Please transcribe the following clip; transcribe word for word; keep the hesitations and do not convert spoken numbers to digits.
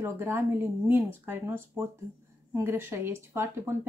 Kilogramele minus care nu se pot îngrășa. Este foarte bun.